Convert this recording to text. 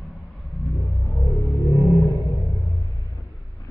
(no speech)